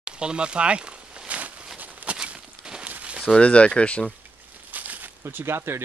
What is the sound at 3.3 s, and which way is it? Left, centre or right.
Speech, centre.